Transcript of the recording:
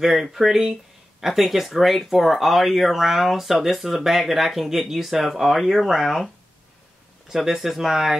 Very pretty. I think it's great for all year round. So this is a bag that I can get use of all year round. So this is my